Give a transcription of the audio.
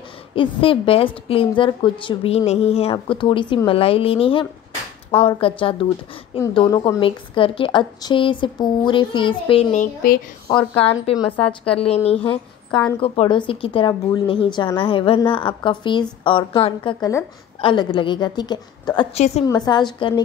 इससे best cleanser कुछ भी नहीं है। आपको थोड़ी सी मलाई लेनी है और कच्चा दूध, इन दोनों को मिक्स करके अच्छे से पूरे फेस पे, नेक पे और कान पे मसाज कर लेनी है। कान को पड़ोसी की तरह भूल नहीं जाना है, वरना आपका फेस और कान का कलर अलग लगेगा, ठीक है। तो अच्छे से मसाज करने।